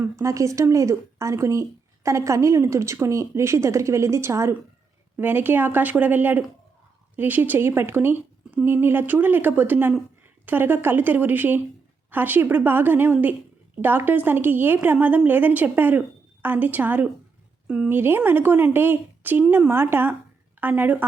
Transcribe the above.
నాకు ఇష్టం లేదు అనుకుని తన కన్నీళ్లను తుడుచుకుని రిషి దగ్గరికి వెళ్ళింది చారు. వెనకే ఆకాష్ కూడా వెళ్ళాడు. రిషి చెయ్యి పట్టుకుని, నిన్ను ఇలా చూడలేకపోతున్నాను, త్వరగా కళ్ళు తెరువు రిషి. హర్షి ఇప్పుడు బాగానే ఉంది, డాక్టర్స్ తనకి ఏ ప్రమాదం లేదని చెప్పారు అంది చారు. మీరేమనుకోనంటే చిన్న మాట అన్నాడు.